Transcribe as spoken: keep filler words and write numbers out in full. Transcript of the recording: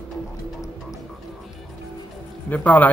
Ne parle.